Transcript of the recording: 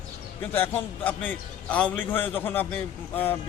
কিন্তু এখন আপনি আওয়ামী লীগ হয়ে যখন আপনি